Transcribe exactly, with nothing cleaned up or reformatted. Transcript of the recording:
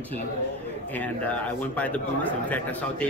And uh, I went by the booth. In fact, I saw Dave.